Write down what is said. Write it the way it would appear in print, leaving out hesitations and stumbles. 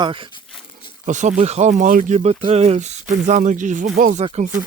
Osoby homo, LGBT spędzane gdzieś w obozach.